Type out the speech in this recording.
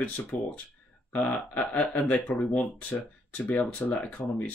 support, and they probably want to be able to let economies